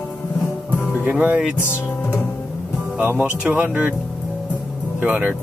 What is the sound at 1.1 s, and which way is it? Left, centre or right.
Music, centre.